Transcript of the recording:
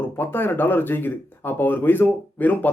ஒரு $10,000 ஜெயிக்குது. அப்போ அவருக்கு வயசு வெறும்